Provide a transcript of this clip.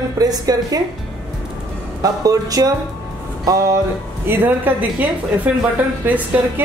Press करके aperture, और इधर का देखिए FN button press करके।